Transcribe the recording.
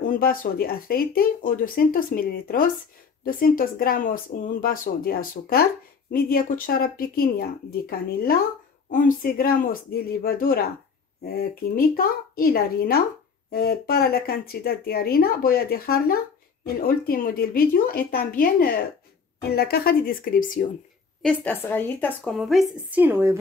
Un vaso de aceite o 200 mililitros, 200 gramos, un vaso de azúcar, media cuchara pequeña de canela, 11 gramos de levadura química y la harina. Para la cantidad de harina voy a dejarla en el último del vídeo y también en la caja de descripción. Estas galletas, como veis, sin huevo.